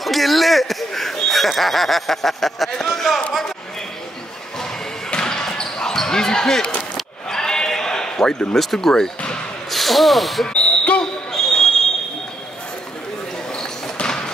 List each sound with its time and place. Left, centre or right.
0.0 s a sound: centre
5.1 s basketball bounce: centre
7.2 s bleat: centre
8.5 s speech: centre
10.4 s basketball bounce: left
11.3 s a sound: centre
13.5 s basketball bounce: centre